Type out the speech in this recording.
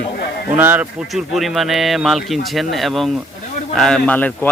ওনার প্রচুর পরিমাণে মাল কিনছেন এবং মালের।